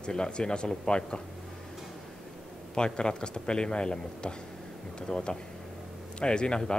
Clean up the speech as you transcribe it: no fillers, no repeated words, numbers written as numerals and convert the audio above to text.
Siinä olisi ollut paikka ratkaista peli meille, mutta ei siinä hyvä.